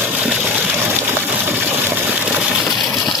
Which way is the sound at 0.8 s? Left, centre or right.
Right.